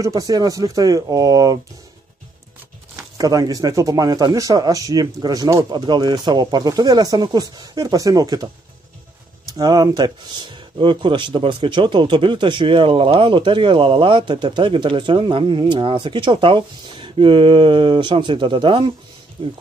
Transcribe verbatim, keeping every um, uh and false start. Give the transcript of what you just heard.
Pasiėmęs liktai, o kadangi jis netilpo man į tą nišą, aš jį grąžinau atgal į savo parduotuvėlę senukus ir pasiėmiau kitą. Um, taip. Kur aš dabar skaičiau, automobilį, tai šioje la la, loterijoje, la la la, taip, taip, taip, internacional, sakyčiau tau, e, šansai dadadam.